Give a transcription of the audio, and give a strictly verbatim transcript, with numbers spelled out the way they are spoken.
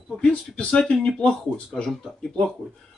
В принципе, писатель неплохой, скажем так, неплохой.